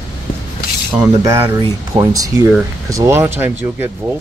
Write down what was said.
On the battery points here, because a lot of times you'll get